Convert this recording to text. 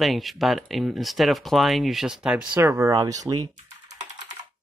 But instead of client, you just type server, obviously.